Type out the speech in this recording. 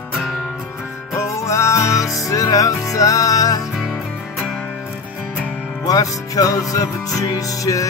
Oh, I'll sit outside, watch the colors of the trees change.